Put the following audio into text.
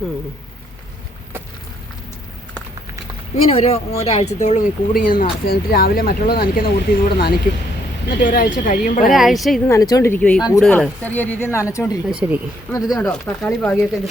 ഇങ്ങനെ ഒരാഴ്ചത്തോളം ഈ കൂടിങ്ങനെ നിറച്ച് എന്നിട്ട് രാവിലെ മറ്റുള്ള നനയ്ക്കുന്ന കൂട്ടി ഇതുകൂടെ നനയ്ക്കും. എന്നിട്ട് ഒരാഴ്ച കഴിയുമ്പോൾ ഒരാഴ്ച ഇത് നനച്ചോണ്ടിരിക്കുവോ ഈ കൂടുകൾ? ചെറിയ രീതിയിൽ നനച്ചോണ്ടിരിക്കും. ശരി. എന്നിട്ട് ഇത് കണ്ടോ, തക്കാളി പാകിയൊക്കെ.